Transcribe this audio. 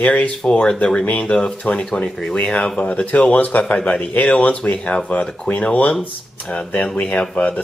Aries for the remainder of 2023. We have the 201s clarified by the 801s. We have the Queen of Wands. Then we have the